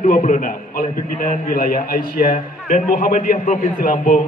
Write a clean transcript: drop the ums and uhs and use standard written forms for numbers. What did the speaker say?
26 oleh pimpinan wilayah Aisyah dan Muhammadiyah Provinsi Lampung.